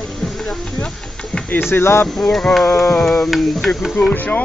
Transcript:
Avec les ouvertures. Et c'est là pour dire coucou aux gens.